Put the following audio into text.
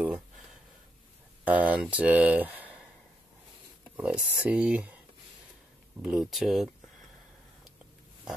And let's see, Bluetooth.